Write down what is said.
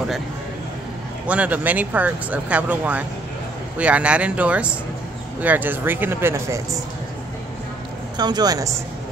One of the many perks of Capital One. We are not endorsed. We are just reaping the benefits. Come join us.